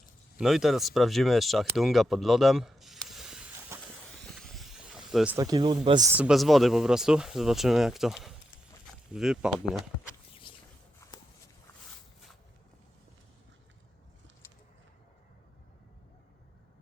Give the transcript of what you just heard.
No i teraz sprawdzimy jeszcze Achtunga pod lodem. To jest taki lód bez wody po prostu. Zobaczymy, jak to wypadnie.